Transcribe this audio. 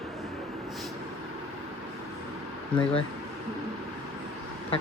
નહીં કોઈ.